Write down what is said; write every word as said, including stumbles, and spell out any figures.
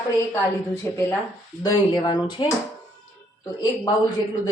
આપણે એક આ લીધું છે, પહેલાં દહીં લેવાનું છે, તો એક બાઉલ જેટલું.